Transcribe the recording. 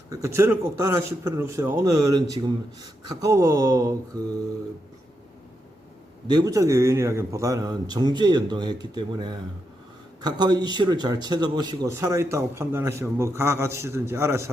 그러니까 저를 꼭 따라 하실 필요는 없어요. 오늘은 지금 카카오 그 내부적 요인이라기보다는 정지에 연동했기 때문에 카카오 이슈를 잘 찾아보시고 살아있다고 판단하시면 뭐 가가시든지 알아서.